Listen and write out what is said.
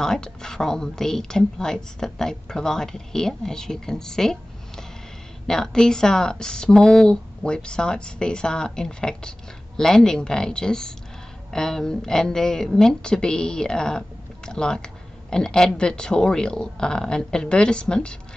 From the templates that they provided here, as you can see. Now these are small websites. These are in fact landing pages, and they're meant to be like an advertorial, an advertisement.